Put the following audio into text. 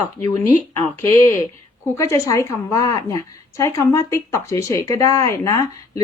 Uni โอเค ครูก็จะใช้คำว่าเนี่ยใช้คำว่า TikTok เฉยๆก็ได้นะหรือ